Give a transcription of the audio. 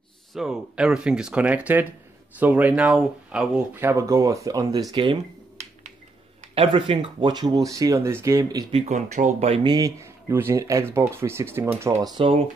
So everything is connected. So right now I will have a go on this game. Everything what you will see on this game is be controlled by me using Xbox 360 controller. So